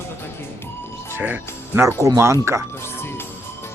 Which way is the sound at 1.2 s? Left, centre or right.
Right.